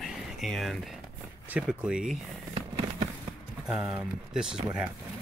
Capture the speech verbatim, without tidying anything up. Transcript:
And typically, um, this is what happened.